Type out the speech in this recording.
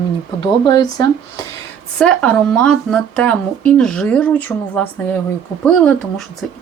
Мені подобаються. Це аромат на тему інжиру. Чому, власне, я його і купила, тому що це